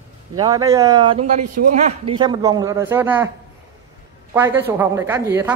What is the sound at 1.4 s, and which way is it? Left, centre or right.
Speech, right.